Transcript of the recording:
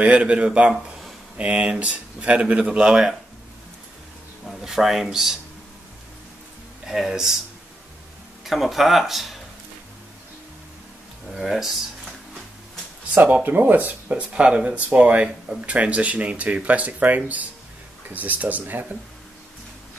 We heard a bit of a bump and we've had a bit of a blowout. One of the frames has come apart. So that's suboptimal, but it's part of it. That's why I'm transitioning to plastic frames, because this doesn't happen.